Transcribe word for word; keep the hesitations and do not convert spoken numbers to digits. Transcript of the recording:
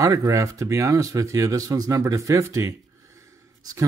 Autograph, to be honest with you. This one's numbered to fifty. It's kind